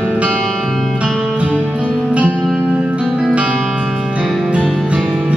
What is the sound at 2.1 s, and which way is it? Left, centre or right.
Music, right.